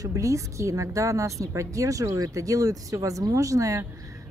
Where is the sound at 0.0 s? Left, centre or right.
Right.